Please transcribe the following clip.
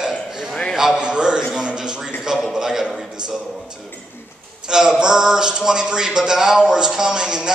Amen. I was really going to just read a couple, but I got to read this other one too. Verse 23, but the hour is coming and